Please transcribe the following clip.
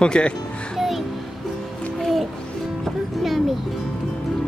Okay. Mommy.